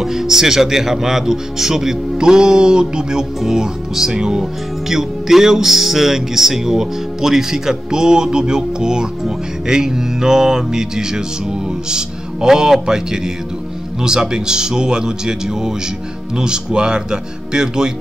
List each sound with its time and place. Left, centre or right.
0.0 s speech: centre